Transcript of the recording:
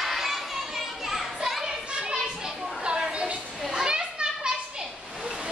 So here's my question. Here's my question.